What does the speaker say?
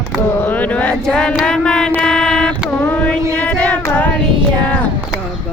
પૂર્વ જન્મના પુણ્ય રે મળ્યા.